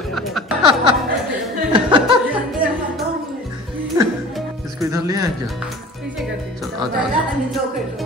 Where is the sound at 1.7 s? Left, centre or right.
Centre.